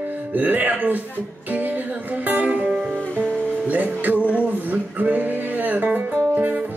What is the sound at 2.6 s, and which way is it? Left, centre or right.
Music, right.